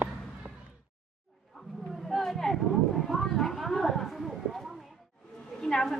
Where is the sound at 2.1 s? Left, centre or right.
Centre.